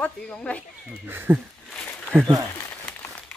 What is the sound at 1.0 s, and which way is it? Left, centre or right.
Speech, right.